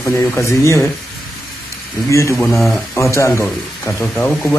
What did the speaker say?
Fanya hiyo kazi yenyewe ndugu yetu bwana Watanga huyo katoka huko.